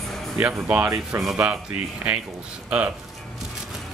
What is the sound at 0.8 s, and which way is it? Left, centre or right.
Speech, right.